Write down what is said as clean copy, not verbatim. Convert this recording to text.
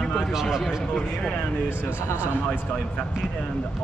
I got a pimple here and it's just somehow it's got infected and.